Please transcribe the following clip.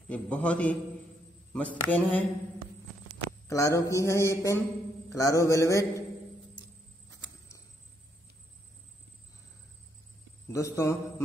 ये बहुत ही मस्त पेन है, क्लारो की है ये पेन, क्लारो वेलवेट। दोस्तों।